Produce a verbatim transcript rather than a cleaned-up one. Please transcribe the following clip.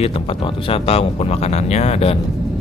Tempat-tempat wisata maupun makanannya, dan.